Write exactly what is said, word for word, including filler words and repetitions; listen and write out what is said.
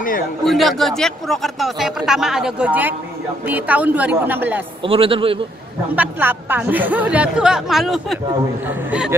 Bunda Gojek Purwokerto. Saya pertama ada Gojek di tahun dua ribu enam belas. Umur pinten, Bu, Ibu? empat puluh delapan. Udah tua, malu. Ya.